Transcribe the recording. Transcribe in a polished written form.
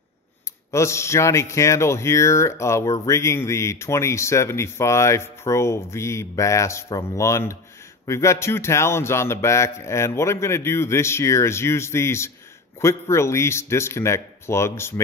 Well, it's Johnny Candle here. We're rigging the 2075 Pro V Bass from Lund. We've got two talons on the back, and what I'm going to do this year is use these quick release disconnect plugs.